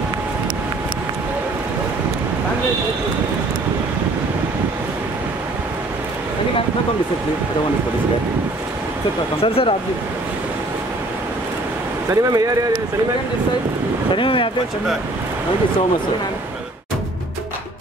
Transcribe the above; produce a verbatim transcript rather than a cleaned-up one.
Sir, come this side, please. I don't want to this sir, sir आप भी। Sunny ma'am here here Sunny ma'am. Sunny ma'am यहाँ पे। Thank you so much sir.